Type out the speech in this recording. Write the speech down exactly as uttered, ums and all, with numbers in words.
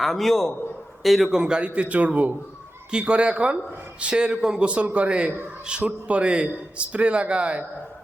আমিও এইরকম গাড়িতে চড়বো। কি করে এখন? সে এরকম গোসল করে, স্যুট পরে, স্প্রে লাগায়।